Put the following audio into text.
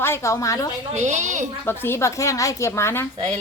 อ้ายก็เอามาด้วย นี่ บักสีบักแข้งอ้ายเก็บมานะ ใส่